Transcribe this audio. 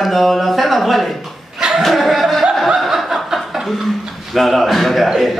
Cuando los cerdos vuelen. No, no, eso no queda bien.